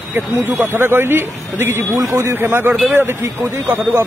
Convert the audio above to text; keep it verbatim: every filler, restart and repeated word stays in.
ମୁଁ ଯୋଉ କଥାଟା କହିଲି, ଯଦି କିଛି ଭୁଲ କହୁଥିବି କ୍ଷମା କରିଦେବେ, ଯଦି ଠିକ କହୁଥିବି କଥାଟାକୁ।